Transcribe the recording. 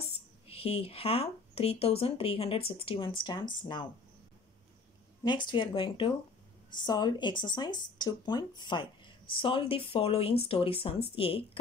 He have 3361 stamps now. Next we are going to solve exercise 2.5. Solve the following story sums. A.